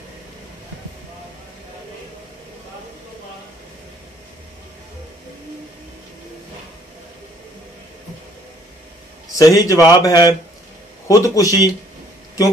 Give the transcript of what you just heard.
सही जवाब है खुदकुशी।